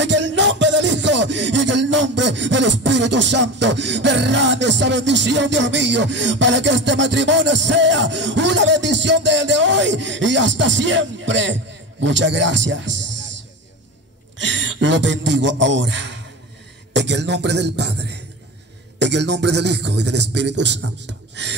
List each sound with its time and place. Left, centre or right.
0.0 s music: right
14.4 s a man's voice: right